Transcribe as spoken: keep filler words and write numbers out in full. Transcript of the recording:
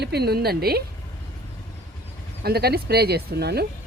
పిండి ఉందండి, అందుకని స్ప్రే చేస్తున్నాను.